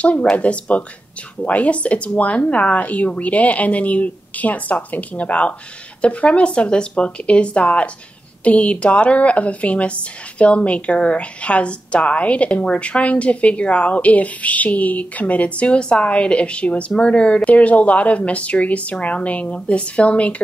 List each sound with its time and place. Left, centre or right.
0.0 s a woman's voice: left